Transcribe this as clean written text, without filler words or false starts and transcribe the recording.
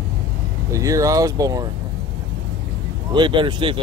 The year I was born. Way better shape than